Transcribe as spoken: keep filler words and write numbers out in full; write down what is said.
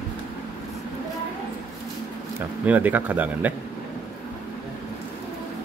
ආ මේවා දෙකක් හදාගන්න ඈ.